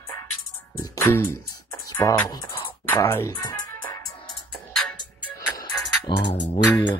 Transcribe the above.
His kids, spouse, wife, Will.